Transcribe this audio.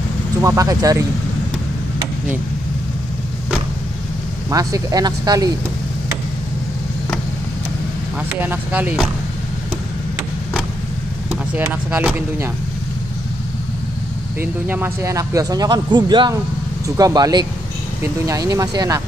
Cuma pakai jari. Nih. Masih enak sekali. Masih enak sekali. Masih enak sekali pintunya. Pintunya masih enak. Biasanya kan grumbyang juga balik. Pintunya ini masih enak.